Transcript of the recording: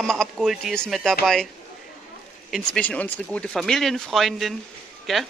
Haben wir abgeholt, die ist mit dabei. Inzwischen unsere gute Familienfreundin. Gell?